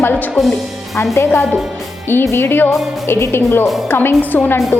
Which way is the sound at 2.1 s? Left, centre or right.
Left.